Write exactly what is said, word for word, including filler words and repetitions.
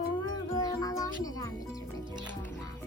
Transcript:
Boyamalar neden bitirmedim?